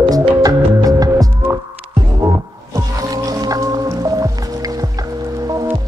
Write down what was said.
(no speech)